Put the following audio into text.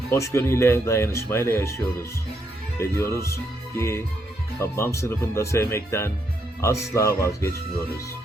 Hoşgörüyle, dayanışmayla yaşıyoruz. Ve diyoruz ki Hababam sınıfında sevmekten asla vazgeçmiyoruz.